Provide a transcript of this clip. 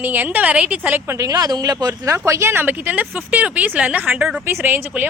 நீங்கள் எந்த variety select பண்ணுறீங்களோ அது உங்களை பொறுத்து தான். கொய்யா நம்ம கிட்ட இருந்து 50 ருபீஸ்லேருந்து 100 ருபீஸ் ரேஞ்சுக்குள்ளேயே.